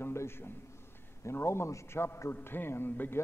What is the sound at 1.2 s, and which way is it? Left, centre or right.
A man's voice, left.